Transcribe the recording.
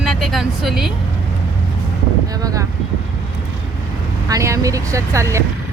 ना ते घणसोली, हे बघा. आणि आम्ही रिक्षात चालले.